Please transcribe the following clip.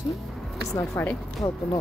Snart ferdig. Holder på nå.